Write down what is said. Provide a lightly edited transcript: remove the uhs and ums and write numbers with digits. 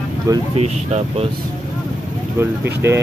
Goldfish, tapos goldfish din.